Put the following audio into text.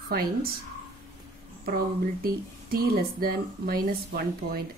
Find probability t less than minus 1.